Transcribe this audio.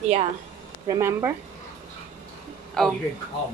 Yeah, remember? Oh. You didn't call.